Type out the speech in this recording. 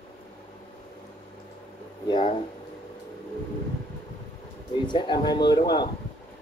Dạ. Reset âm 20 đúng không?